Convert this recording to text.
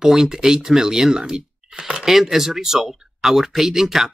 $0.8 million. And as a result, our paid-in capital